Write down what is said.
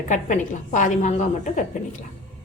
Cut பண்ணிக்கலாம். பாதி மாங்காய் மட்டும் கட் பண்ணிக்கலாம்.